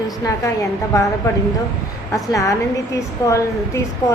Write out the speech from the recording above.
చూసినాక ఎంత బాధపడిందో. అసలు ఆనంది తీసుకోవాలి.